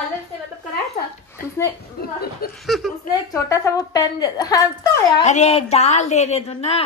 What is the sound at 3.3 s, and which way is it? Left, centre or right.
A woman's voice, centre.